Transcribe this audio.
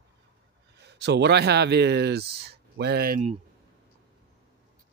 So what I have is when